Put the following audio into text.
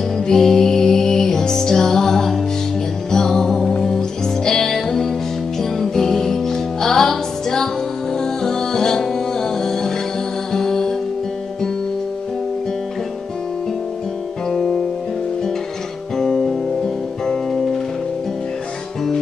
Be a star, you know this M can be a star.